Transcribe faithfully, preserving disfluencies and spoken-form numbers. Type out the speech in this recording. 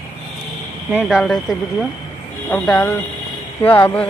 नहीं डाल रहे थे वीडियो, अब डाल अब।